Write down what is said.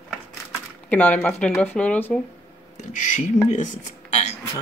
Genau, nimm einfach den Löffel oder so. Dann schieben wir es jetzt einfach.